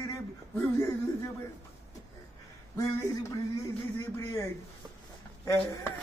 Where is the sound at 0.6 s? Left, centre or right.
Centre.